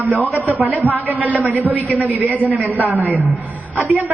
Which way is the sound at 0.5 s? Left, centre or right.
Right.